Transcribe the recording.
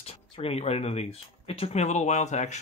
So we're gonna get right into these. It took me a little while to actually